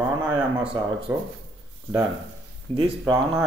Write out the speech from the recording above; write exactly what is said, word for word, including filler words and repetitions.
Pranayamas are also done. These prana.